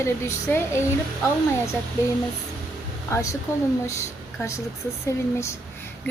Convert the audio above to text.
Yere düşse eğilip almayacak beyimiz. Aşık olunmuş, karşılıksız sevilmiş.